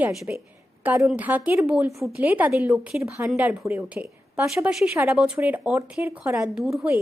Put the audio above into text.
আসবে, কারণ ঢাকের বোল ফুটলে তাদের লক্ষ্মীর ভাণ্ডার ভরে ওঠে। পাশাপাশি সারা বছরের অর্থের খরা দূর হয়ে।